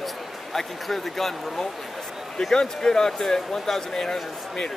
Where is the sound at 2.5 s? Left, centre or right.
Centre.